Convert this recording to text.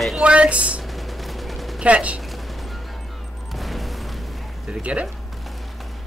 Works! Catch! Did it get him?